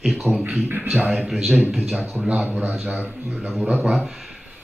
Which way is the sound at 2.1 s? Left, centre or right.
Right.